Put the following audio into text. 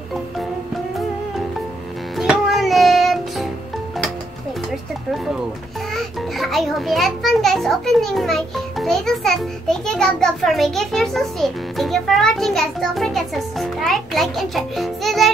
Do you want it? Wait, where's the purple? No. I hope you had fun, guys, opening my Play-Doh set. Thank you, Gab Gab, for my gift. You're so sweet. Thank you for watching, guys. Don't forget to subscribe, like, and share. See you later.